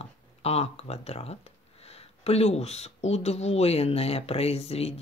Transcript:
А квадрат плюс удвоенное произведение.